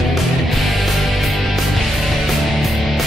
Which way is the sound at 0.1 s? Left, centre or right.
Centre.